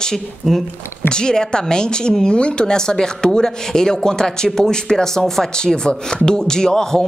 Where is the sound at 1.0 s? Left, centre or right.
Centre.